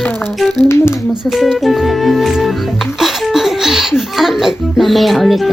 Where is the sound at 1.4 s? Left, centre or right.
Centre.